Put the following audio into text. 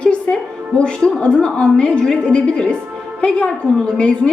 Gerekirse boşluğun adını anmaya cüret edebiliriz. Hegel konulu mezuniyet